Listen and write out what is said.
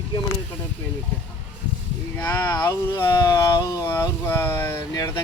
ಇಟ್ಟಿಗೆ ಮನೆ ಕಟ್ಟೋದಕ್ಕೂ ಏನು ವ್ಯತ್ಯಾಸ? ಈಗ ಅವರು ಅವ್ರು ನಡೆದಂಗೆ.